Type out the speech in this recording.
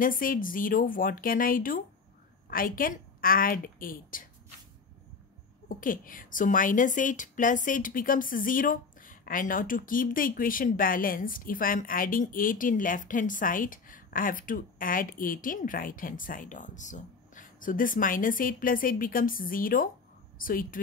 Minus 8, 0, what can I do? I can add 8. Okay, so minus 8 plus 8 becomes 0. And now to keep the equation balanced, if I am adding 8 in left hand side, I have to add 8 in right hand side also. So this minus 8 plus 8 becomes 0. So it